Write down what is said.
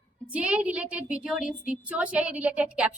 যে related video reels দিচ্ছ সেই রিলেটেড।